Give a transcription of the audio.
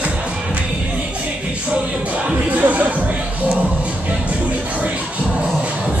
You can't control your body. Do the creep and do the creep.